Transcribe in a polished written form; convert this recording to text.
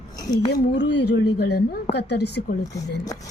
ಹೀಗೆ 3 ಈರುಳ್ಳಿಗಳನ್ನು ಕತ್ತರಿಸಿಕೊಳ್ಳುತ್ತಿದ್ದೇನೆ.